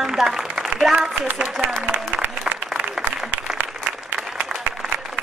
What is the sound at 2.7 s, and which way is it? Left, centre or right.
Applause, right.